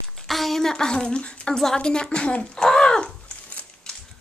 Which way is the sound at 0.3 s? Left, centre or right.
Centre.